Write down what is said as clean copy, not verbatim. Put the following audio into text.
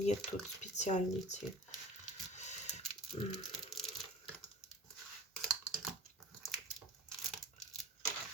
Є тут спеціальні ці.